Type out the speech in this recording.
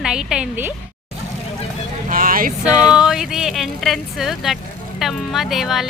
Night అయింది. So ఇది entrance Gattamma దేవాలయం.